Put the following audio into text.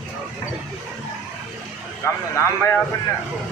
ગામનું નામ ભાઈ આપણને?